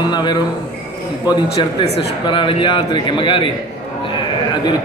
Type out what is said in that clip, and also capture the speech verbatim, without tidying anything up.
Avere un, un po' di incertezza a superare gli altri che magari eh, addirittura.